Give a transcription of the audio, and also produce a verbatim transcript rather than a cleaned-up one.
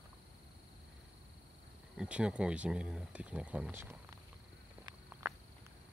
うちの子をいじめるな的な感じか。